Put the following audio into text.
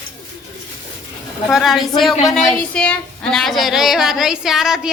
ફરાળી સેવ બનાવી છે અને આજે રવિવાર રહી છે આરાધ્યા.